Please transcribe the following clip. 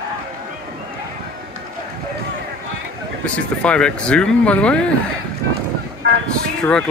This is the 5x zoom, by the way.